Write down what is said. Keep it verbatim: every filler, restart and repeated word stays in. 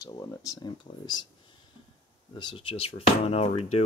Still in that same place. This is just for fun. I'll redo.